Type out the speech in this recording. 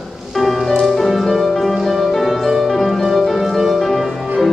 (no speech)